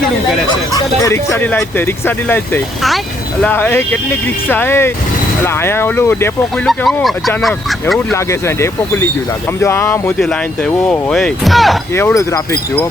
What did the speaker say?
કરે છે. એ રિક્ષાની લાઈટ થઈ, રિક્ષાની લાઈટ થઈ. અલા એ કેટલીક રિક્ષા એ. અલા અહીંયા ઓલું ડેપો ખુલ્લું કે હું અચાનક એવું જ લાગે છે, ડેપો ખુલી ગયું લાગે. આમ જો આમ હોતી લાઈન થઈ. ઓ હોય, એવડું ટ્રાફિક છે હો.